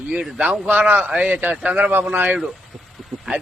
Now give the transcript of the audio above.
ఈడు దొంగ చంద్రబాబు నాయుడు.